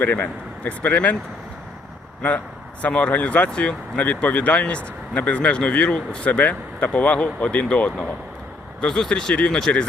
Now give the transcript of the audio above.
Експеримент. Експеримент на самоорганізацію, на відповідальність, на безмежну віру в себе та повагу один до одного. До зустрічі рівно через